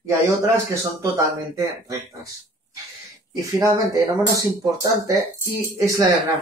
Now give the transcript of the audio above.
Y hay otras que son totalmente rectas. Y finalmente, no menos importante, y es la gran.